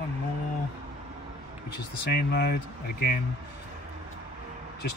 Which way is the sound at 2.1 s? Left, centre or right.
Left.